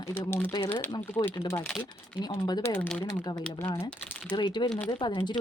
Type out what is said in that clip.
ഇത് 3 പെയർ നമുക്ക് പോയിട്ടുണ്ട്. ബാക്കി ഇനി 9 പെയറും കൂടി നമുക്ക് അവൈലബിൾ ആണ്. ഇത് റേറ്റ് വരുന്നത് 15.